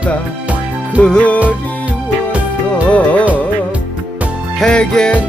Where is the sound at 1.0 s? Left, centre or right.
Left.